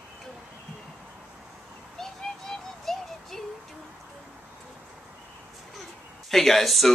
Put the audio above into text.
Hey guys, so